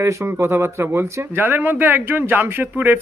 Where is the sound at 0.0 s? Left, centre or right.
Right.